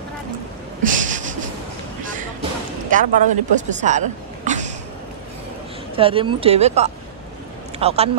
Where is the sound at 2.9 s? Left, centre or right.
Right.